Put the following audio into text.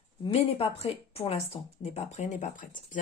Mais n'est pas prêt pour l'instant. N'est pas prêt, n'est pas prête.